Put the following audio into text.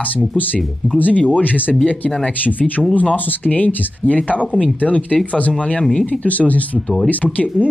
Máximo possível. Inclusive hoje recebi aqui na NextFit um dos nossos clientes e ele estava comentando que teve que fazer um alinhamento entre os seus instrutores, porque um